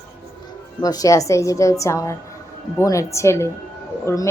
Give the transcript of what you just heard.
বসে আছে। এই যেটা হচ্ছে আমার বোনের ছেলে, ওর।